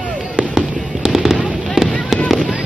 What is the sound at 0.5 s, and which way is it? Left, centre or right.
Fireworks, centre.